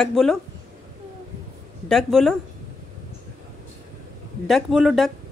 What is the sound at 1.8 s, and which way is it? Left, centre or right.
Speech, centre.